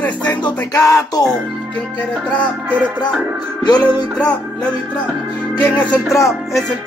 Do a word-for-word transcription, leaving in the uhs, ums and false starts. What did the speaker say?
Siendo tecato. ¿Quién quiere trap? Quiere trap. Yo le doy trap, le doy trap. ¿Quién es el trap? Es el